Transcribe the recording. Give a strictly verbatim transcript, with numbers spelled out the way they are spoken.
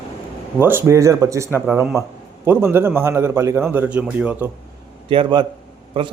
વર્ષ બે હજાર પચીસના પ્રારંભમાં પોરબંદરને મહાનગરપાલિકાનો દરજ્જો મળ્યો હતો. ત્યારબાદ. પ્રથમ.